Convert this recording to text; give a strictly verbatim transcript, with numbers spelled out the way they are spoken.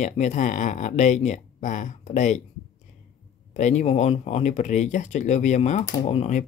មានថាអាដេកនេះបាទផ្ដេកផ្ដេកនេះបងប្អូនបងប្អូននេះបរិចចុចលើវាមកបងប្អូននេះ។